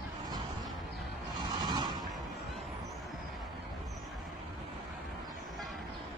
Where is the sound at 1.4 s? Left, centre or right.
Centre.